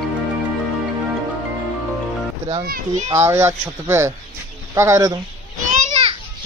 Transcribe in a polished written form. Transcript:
त्रियांक तू आ गया छत पे, क्या खा रहे तुम?